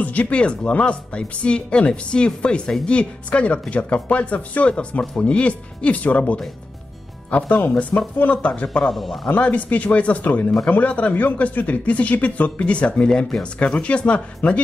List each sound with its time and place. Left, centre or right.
0.0 s speech: left
8.9 s speech: centre
9.3 s speech: left